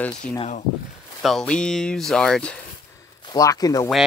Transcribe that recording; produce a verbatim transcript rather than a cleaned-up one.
You know, the leaves are blocking the way.